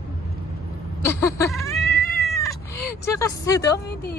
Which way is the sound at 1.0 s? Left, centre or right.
Centre.